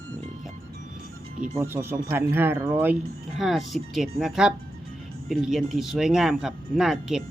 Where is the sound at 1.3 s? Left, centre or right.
Right.